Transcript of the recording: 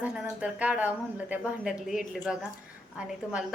झाल्यानंतर काढावं म्हणलं त्या भांड्यातली इडली बघा आणि तुम्हाला.